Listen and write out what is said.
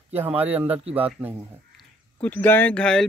ये हमारे अंदर की बात नहीं है। कुछ गायें घायल।